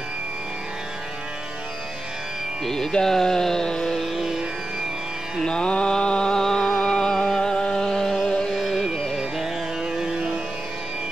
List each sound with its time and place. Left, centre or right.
2.6 s music: centre
4.0 s music: centre
5.4 s mantra: centre
6.3 s music: centre
8.5 s carnatic music: centre
9.1 s music: centre